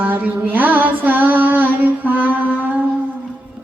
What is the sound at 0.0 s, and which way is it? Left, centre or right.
Mantra, right.